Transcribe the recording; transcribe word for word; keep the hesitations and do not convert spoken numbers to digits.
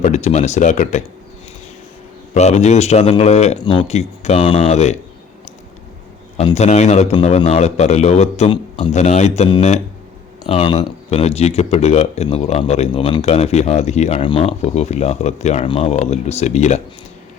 പഠിച്ച് മനസ്സിലാക്കട്ടെ. പ്രാപഞ്ചിക ദൃഷ്ടാന്തങ്ങളെ നോക്കിക്കാണാതെ അന്ധനായി നടക്കുന്നവൻ നാളെ പരലോകത്തും അന്ധനായി തന്നെ ആണ് പുനർജീവിക്കപ്പെടുക എന്ന് ഖുർആൻ പറയുന്നു. മൻകാന ഫി ഹാദിഹി അഅ്മ ഫഹുവ ഫിൽ ആഖിറത്തി അഅ്മ വഅദല്ലു സബീല.